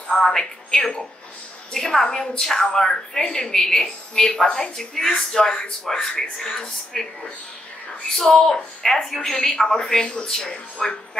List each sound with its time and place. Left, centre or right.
0.1 s a woman's voice: centre
8.3 s a woman's voice: centre